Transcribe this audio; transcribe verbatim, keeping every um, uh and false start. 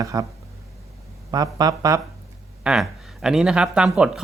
นะครับ ปั๊บปั๊บปั๊บ อ่ะ อันนี้นะครับตามกฎ